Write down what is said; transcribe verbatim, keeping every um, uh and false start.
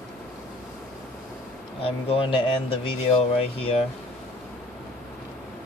I'm going to end the video right here.